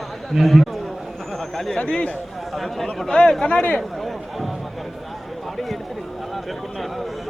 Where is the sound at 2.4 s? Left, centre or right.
Centre.